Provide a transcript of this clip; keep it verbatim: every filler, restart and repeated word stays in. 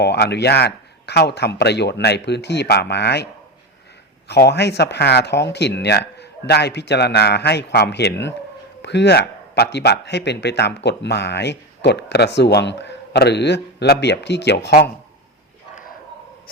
ออนุญาตเข้าทำประโยชน์ในพื้นที่ป่าไม้ ขอให้สภาท้องถิ่นเนี่ยได้พิจารณาให้ความเห็น เพื่อปฏิบัติให้เป็นไปตามกฎหมาย กฎกระทรวง หรือระเบียบที่เกี่ยวข้อง